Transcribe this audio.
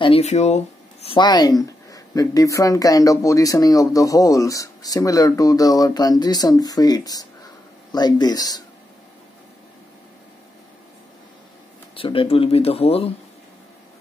And if you find the different kind of positioning of the holes similar to our transition fits like this, so that will be the hole.